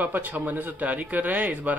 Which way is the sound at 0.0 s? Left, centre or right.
Right.